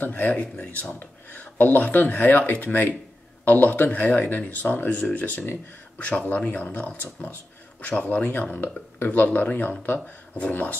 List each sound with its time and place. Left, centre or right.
0.0 s speech: left